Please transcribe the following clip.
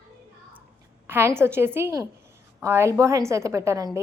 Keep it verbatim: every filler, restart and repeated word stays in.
Hands వచ్చేసి elbow hands అయితే పెట్టానండి.